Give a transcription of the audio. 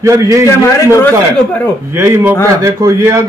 यार यही हमारे ग्रोसरी को भरो, यही मौका है। देखो ये।